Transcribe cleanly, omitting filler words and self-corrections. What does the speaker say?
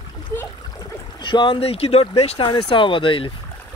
Şu anda 2, 4, 5 tanesi havada Elif.